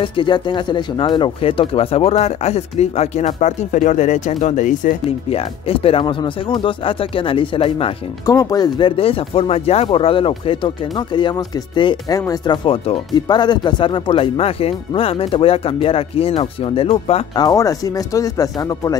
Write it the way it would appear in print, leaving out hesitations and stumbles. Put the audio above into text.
Es que ya tengas seleccionado el objeto que vas a borrar, haces clic aquí en la parte inferior derecha en donde dice limpiar. Esperamos unos segundos hasta que analice la imagen. Como puedes ver, de esa forma ya ha borrado el objeto que no queríamos que esté en nuestra foto. Y para desplazarme por la imagen, nuevamente voy a cambiar aquí en la opción de lupa. Ahora sí me estoy desplazando por la